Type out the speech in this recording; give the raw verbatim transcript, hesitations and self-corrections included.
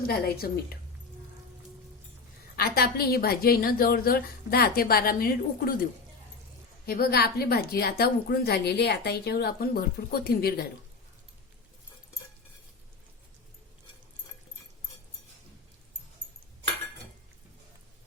घालायचं मीठ. आता आपली ही भाजी आहे ना जवळजवळ दहा ते बारा मिनिट उकडू देऊ. हे बघा, आपली भाजी आता उकडून झालेली आहे. आता याच्यावर आपण भरपूर कोथिंबीर घालू.